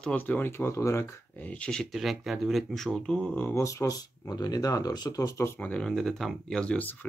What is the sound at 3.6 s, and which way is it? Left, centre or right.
Speech, left.